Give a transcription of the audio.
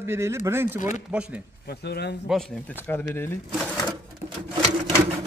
Beraylik, birinchi bo'lib boshlang. Boshlayveramiz. Boshlang, bitta chiqarib beraylik.